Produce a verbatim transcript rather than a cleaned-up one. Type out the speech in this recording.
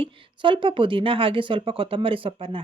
ಸ್ವಲ್ಪ ಪುದೀನ ಹಾಗೆ ಸ್ವಲ್ಪ ಕೊತ್ತಂಬರಿ ಸೊಪ್ಪನ್ನು.